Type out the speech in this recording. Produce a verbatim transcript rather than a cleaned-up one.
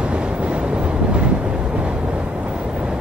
(no speech)